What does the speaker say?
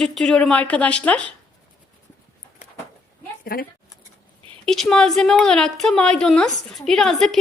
Çözüttürüyorum arkadaşlar. İç malzeme olarak da maydanoz, biraz da